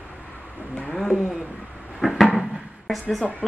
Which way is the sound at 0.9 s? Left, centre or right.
Centre.